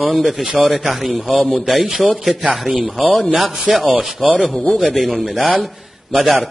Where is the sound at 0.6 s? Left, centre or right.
Right.